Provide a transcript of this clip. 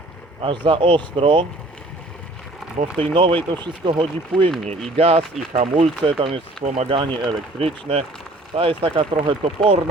Aż za ostro, bo w tej nowej to wszystko chodzi płynnie. I gaz, i hamulce, tam jest wspomaganie elektryczne. Ta jest taka trochę toporna.